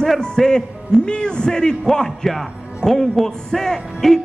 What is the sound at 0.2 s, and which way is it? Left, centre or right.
A man's voice, centre.